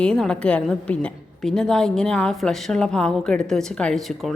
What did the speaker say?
നടക്കുകയായിരുന്നു. പിന്നെ ഇതാ ഇങ്ങനെ ആ ഫ്ലഷുള്ള ഭാഗമൊക്കെ എടുത്ത് വെച്ച് കഴിച്ചു.